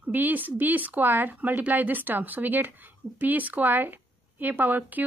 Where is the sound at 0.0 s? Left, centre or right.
Right.